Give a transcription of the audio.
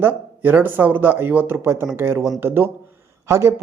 2050 ರೂಪಾಯಿ ತನಕ ಇರುವಂಥದ್ದು. ಹಾಗೆ.